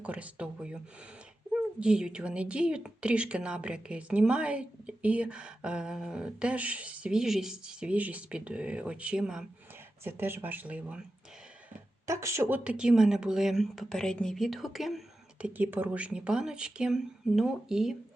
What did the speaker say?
Використовую. Ну, діють вони діють, трішки набряки знімають і теж свіжість під очима, це теж важливо. Так що от такі в мене були попередні відгуки, такі порожні баночки. Ну і